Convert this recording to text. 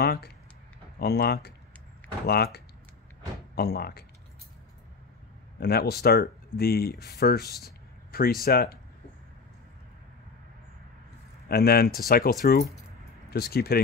Lock, unlock, lock, unlock. And that will start the first preset. And then to cycle through, just keep hitting.